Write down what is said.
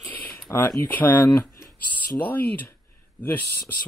You can slide this